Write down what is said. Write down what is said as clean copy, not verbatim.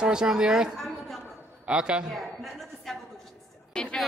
Dinosaurs roam the earth? I'm with Okay. Yeah, none of this evolution stuff.